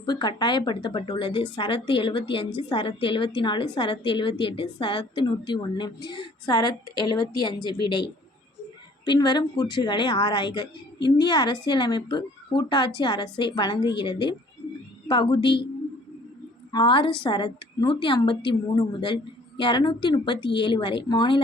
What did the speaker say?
கட்டாயப்படுத்தப்பட்டுள்ளது. சரத்து 75, சரத்து 74, சரத்து 78, சரத்து 101. சரத் 75 விடை. பின்வரும் கூற்றுகளை ஆராய்க. இந்திய அரசியலமைப்பு கூட்டாட்சி அரசை வழங்குகிறது. பகுதி 6 சரத் 153 முதல் 237 வரை மாநில.